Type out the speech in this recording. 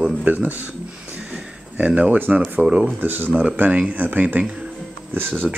Business. And no, it's not a photo. This is not a painting. This is a